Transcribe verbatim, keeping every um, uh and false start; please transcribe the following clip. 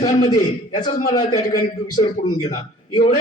मध्ये याचाच मला त्या ठिकाणी विसर पडून गेला. एवढ्या.